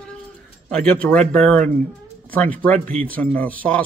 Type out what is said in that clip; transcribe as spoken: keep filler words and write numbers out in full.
I get the Red Baron French bread pizza and the sauce.